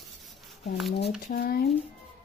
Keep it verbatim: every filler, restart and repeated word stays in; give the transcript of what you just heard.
One more time.